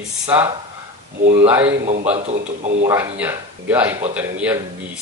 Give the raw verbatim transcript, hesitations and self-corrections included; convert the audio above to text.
Bisa mulai membantu untuk menguranginya, hingga hipotermia bisa.